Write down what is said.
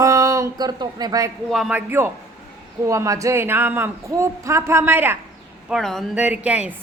કરતો ને ભાઈ કૂવામાં ગયો. કૂવામાં જઈને આમ આમ ખૂબ ફાંફા માર્યા, પણ અંદર ક્યાંય.